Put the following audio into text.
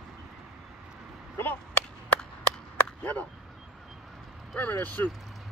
Come on. Come on. Bring me that shoe.